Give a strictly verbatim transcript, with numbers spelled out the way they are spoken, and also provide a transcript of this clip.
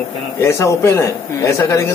ऐसा ओपन है, ऐसा करेंगे।